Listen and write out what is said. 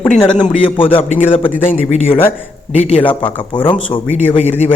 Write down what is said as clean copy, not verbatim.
எப்படி நடந்து முடிய போகுது அப்படிங்கிறத பற்றி தான் இந்த வீடியோவில் டீட்டெயிலாக பார்க்க போகிறோம். ஸோ வீடியோவை இறுதி